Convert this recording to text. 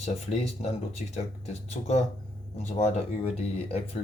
Zerfließt und dann tut sich das Zucker und so weiter über die Äpfel.